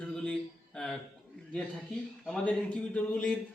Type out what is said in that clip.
দিয়ে থাকি। আমাদের ইনকিউবেটরগুলির।